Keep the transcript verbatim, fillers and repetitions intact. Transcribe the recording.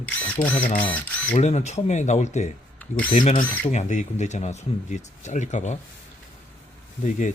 작동을 하잖아. 원래는 처음에 나올 때 이거 대면은 작동이 안 되게끔 돼 있잖아. 손 이게 잘릴까봐. 근데 이게.